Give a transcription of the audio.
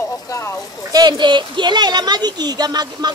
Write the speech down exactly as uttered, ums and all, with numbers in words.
Ende giela ela magi giga mag, mag.